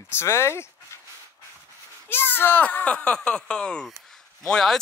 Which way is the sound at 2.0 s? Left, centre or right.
Left.